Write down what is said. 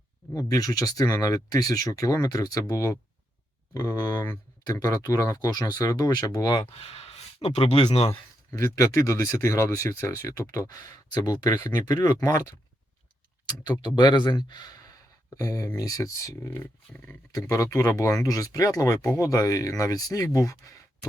Ну, більшу частину, навіть 1000 кілометрів, це було температура навколишнього середовища була, ну, приблизно від 5 до 10 градусів Цельсію. Тобто це був перехідний період, март, тобто березень місяць. Температура була не дуже сприятлива, і погода, і навіть сніг був.